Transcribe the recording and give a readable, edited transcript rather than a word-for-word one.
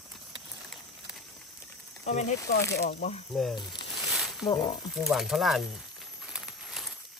ว่าแม่นเห็ดกอสิออกบ่ แม่น บ่ออก อยู่บ้านพะลาน